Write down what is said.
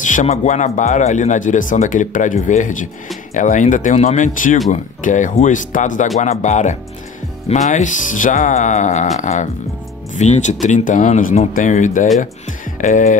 Se chama Guanabara, ali na direção daquele prédio verde. Ela ainda tem um nome antigo, que é Rua Estado da Guanabara. Mas já há 20, 30 anos, não tenho ideia,